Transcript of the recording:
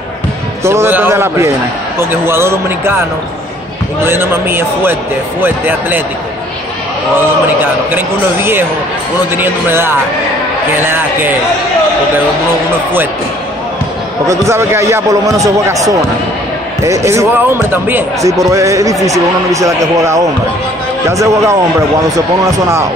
Todo depende de la pierna. Porque el jugador dominicano, incluyéndome a mí, es fuerte, fuerte, atlético. El jugador dominicano. Creen que uno es viejo, uno teniendo una edad, que la edad que es, porque uno es fuerte. Porque tú sabes que allá por lo menos se juega zona. Y se juega hombre también. Sí, pero es difícil una universidad que juega hombre. Ya se juega hombre cuando se pone una zona.